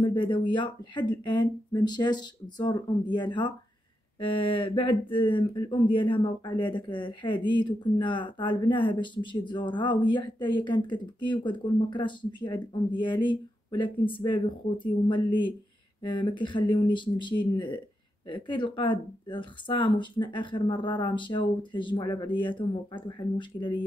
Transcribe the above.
البدوية لحد الآن ما مشاتش تزور الام ديالها. بعد الام ديالها ما وقع لها داك الحادث، وكنا طالبناها باش تمشي تزورها، وهي حتى هي كانت كتبكي وكتقول ما كرهتش نمشي عند الام ديالي، ولكن سبابي خوتي هما اللي ما كيخليونيش نمشي. كيلقى الخصام، وشفنا آخر مرة راه مشاو وتهجموا على بعضياتهم وقعت واحد المشكلة.